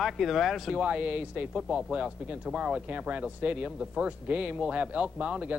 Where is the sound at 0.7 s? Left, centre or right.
Right.